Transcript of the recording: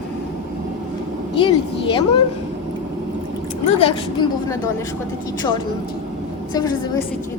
І льємо. Ну так, щоб він був на донышко, такий чорненький. Це вже зависить від.